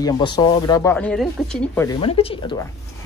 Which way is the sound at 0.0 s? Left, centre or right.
Centre.